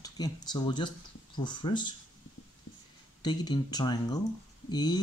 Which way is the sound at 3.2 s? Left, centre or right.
Centre.